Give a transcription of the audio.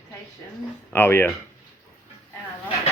Oh yeah. And I love it.